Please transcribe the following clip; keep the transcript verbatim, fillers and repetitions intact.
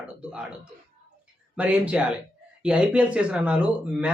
ఆడొద్దు, ఆడొద్దు. మరి ఏం చేయాలి? ఈ ఐపీఎల్ సీజన్ అన్నాలు.